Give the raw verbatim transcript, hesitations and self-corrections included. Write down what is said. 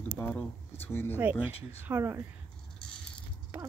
The bottle between the Wait, branches. Hold on.